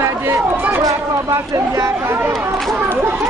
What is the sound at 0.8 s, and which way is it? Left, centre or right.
Speech, right.